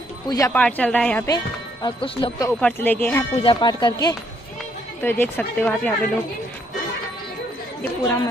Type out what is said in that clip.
पूजा पाठ चल रहा है यहाँ पे, और कुछ लोग तो ऊपर चले गए हैं पूजा पाठ करके। तो ये देख सकते हो आप यहाँ पे लोग, ये पूरा।